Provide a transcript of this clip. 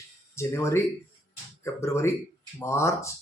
January, February, March.